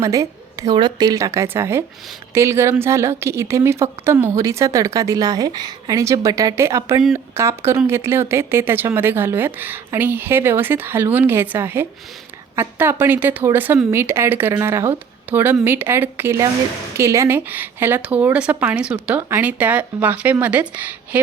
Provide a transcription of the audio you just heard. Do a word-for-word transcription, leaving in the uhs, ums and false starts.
मध्ये थोडं तेल टाकायचं आहे. तेल गरम झालं की इथे मी फक्त मोहरीचा तडका दिला आहे आणि जे बटाटे आपण काप करून घेतले होते ते त्याच्यामध्ये घालूयात आणि हे व्यवस्थित हलवून घ्यायचं आहे. आत्ता आपण इथे थोडंसं मीठ ॲड करणार आहोत. थोडं मीठ ॲड केल्या केल्याने ह्याला थोडंसं पाणी सुटतं आणि त्या वाफेमध्येच हे.